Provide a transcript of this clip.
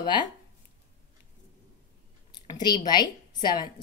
3 by 7.